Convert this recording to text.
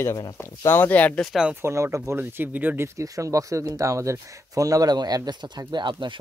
যাবেন আপনারা। তো আমাদের অ্যাড্রেসটা এবং ফোন নাম্বারটা বলে দিচ্ছি, ভিডিও ডিসক্রিপশন বক্সেও কিন্তু আমাদের ফোন নাম্বার এবং অ্যাড্রেসটা থাকবে। আপনার।